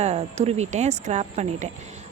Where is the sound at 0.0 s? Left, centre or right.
Right.